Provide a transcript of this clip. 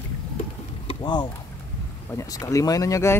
Wow, banyak sekali mainannya guys.